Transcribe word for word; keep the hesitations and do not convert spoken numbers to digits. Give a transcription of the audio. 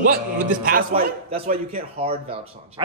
What? With this past That's why. One? That's why you can't hard vouch Sanchez.